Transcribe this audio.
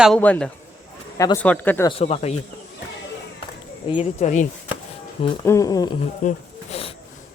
આવું બંધ. આપણે શોર્ટકટ રસ્તો પકડીએ. એ ચરીને.